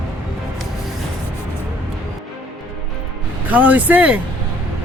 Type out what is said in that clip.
খাওয়া হয়েছে?